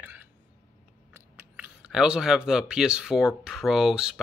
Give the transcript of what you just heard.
I also have the PS4 Pro.